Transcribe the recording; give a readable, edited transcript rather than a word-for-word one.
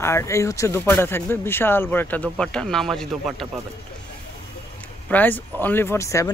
আর এই হচ্ছে দোপাট্টা থাকবে, বিশাল বড় একটা দোপাট্টা, নামাজি দোপাট্টা পাবেন। Price only for 7।